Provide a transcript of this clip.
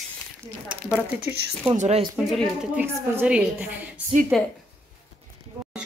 Братичич, спонзор, еј, спонзорирајте, Твикс, спонзорирајте. Сите.